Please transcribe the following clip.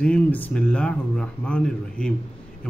Bismillahir Rahmanir Rahim.